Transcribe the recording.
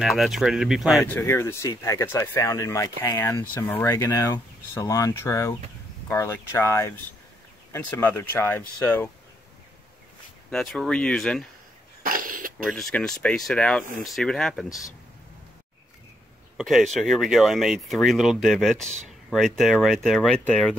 Now that's ready to be planted. Right, so here are the seed packets I found in my can. Some oregano, cilantro, garlic chives, and some other chives. So that's what we're using. We're just going to space it out and see what happens. Okay, so here we go. I made three little divots right there, right there, right there.